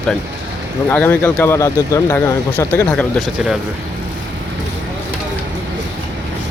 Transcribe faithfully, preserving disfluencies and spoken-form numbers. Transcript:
Time. এবং আগামীকালকে আবার রাজদূত প্রাইম ঢাকা ঘোষার থেকে ঢাকার উদ্দেশ্যে ছেড়ে আসবে।